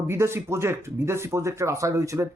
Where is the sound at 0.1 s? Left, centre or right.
Right.